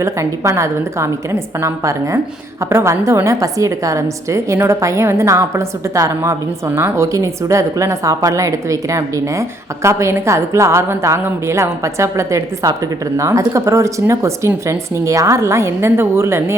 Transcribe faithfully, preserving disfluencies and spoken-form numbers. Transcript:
கண்டிப்பாக நான் அது வந்து காமிக்கிறேன், மிஸ் பண்ணாமல் பாருங்கள். அப்புறம் வந்த உடனே பசி எடுக்க ஆரம்பிச்சிட்டு என்னோட பையன் வந்து நான் அப்பளம் சுட்டு தரமா அப்படின்னு சொன்னான். ஓகே நீ சுடு, அதுக்குள்ளே நான் சாப்பாடுலாம் எடுத்து வைக்கிறேன் அப்படின்னு. அக்கா பையனுக்கு அதுக்குள்ளே ஆர்வம் தாங்க முடியல, அவன் பச்சாப்பழத்தை எடுத்து சாப்பிட்டுக்கிட்டு இருந்தான். அதுக்கப்புறம் ஒரு சின்ன கொஸ்டின் ஃப்ரெண்ட்ஸ், நீங்கள் யாரெல்லாம் எந்தெந்த ஊர்லேருந்து